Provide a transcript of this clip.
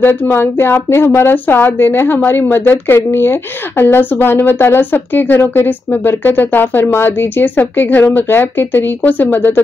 मांगते हैं, आपने हमारा साथ देना है, हमारी मदद करनी है। अल्लाह सुब्हानहू व तआला सबके घरों के रिज़्क़ में बरकत अता फरमा दीजिए, सबके घरों में ग़ैब के तरीक़ों से मदद।